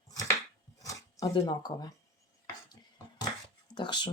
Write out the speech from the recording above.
Одинакове. Так що.